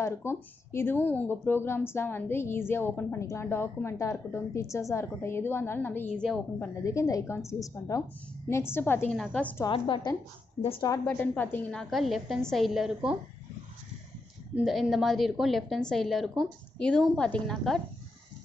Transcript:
இருக்கும். இதுவும் உங்கள் ப்ரோக்ராம்ஸ்லாம் வந்து ஈஸியாக ஓப்பன் பண்ணிக்கலாம். டாக்குமெண்ட்டாக இருக்கட்டும், பிக்சர்ஸாக இருக்கட்டும், எதுவாக இருந்தாலும் நம்ம ஈஸியாக ஓப்பன் பண்ணுறதுக்கு இந்த ஐகான்ஸ் யூஸ் பண்ணுறோம். நெக்ஸ்ட்டு பார்த்தீங்கன்னாக்கா ஸ்டார்ட் பட்டன். இந்த ஸ்டார்ட் பட்டன் பார்த்தீங்கன்னாக்கா லெஃப்ட் ஹேண்ட் சைடில் இருக்கும். இந்த மாதிரி இருக்கும், லெஃப்ட் ஹேண்ட் சைடில் இருக்கும். இதுவும் பார்த்தீங்கன்னாக்கா.